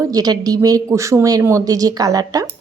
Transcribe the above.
যেটা ডিমের কুসুমের মধ্যে যে কালারটা।